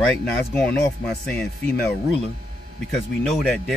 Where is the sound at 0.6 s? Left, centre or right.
Centre.